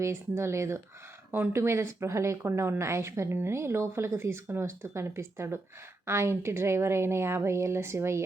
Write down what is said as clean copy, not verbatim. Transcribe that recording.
వేసిందో లేదో ఒంటి మీద స్పృహ లేకుండా ఉన్న ఐశ్వర్యని లోపలికి తీసుకుని వస్తూ కనిపిస్తాడు ఆ ఇంటి డ్రైవర్ అయిన 50 ఏళ్ల శివయ్య.